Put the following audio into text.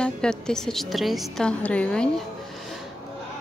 5300 гривень.